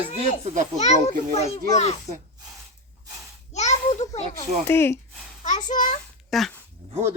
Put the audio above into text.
Роздеться, до футболки не роздінешся. Я буду Так що Ти. Хорошо? Да. Буде.